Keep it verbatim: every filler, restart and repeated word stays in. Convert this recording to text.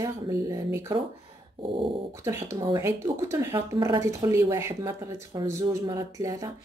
من الميكرو، وكنت نحط موعد، وكنت نحط مرات يدخل لي واحد، مرات يدخل زوج، مرات ثلاثة.